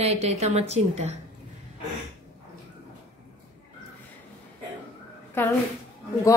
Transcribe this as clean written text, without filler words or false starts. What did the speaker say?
এটাই তো আমার চিন্তা, কারণ।